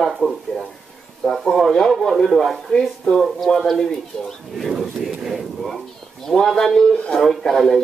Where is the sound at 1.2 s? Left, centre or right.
Centre.